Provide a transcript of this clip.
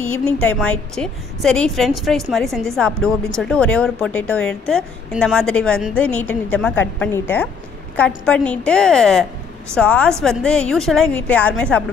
Evening time ஆயிடுச்சு. சரி French fries மாதிரி செஞ்சு சாப்பிடுவோம் அப்படின்னு சொல்லிட்டு ஒரே ஒரு பொட்டேட்டோ எடுத்து இந்த மாதிரி வந்து நீட்ட நீட்டமாக கட் பண்ணிட்டேன். கட் பண்ணிவிட்டு சாஸ் வந்து யூஸ்வலாக எங்கள் வீட்டில் யாருமே சாப்பிட